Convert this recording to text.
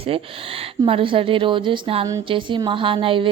మరుసటి రోజు స్నానం చేసి మహా.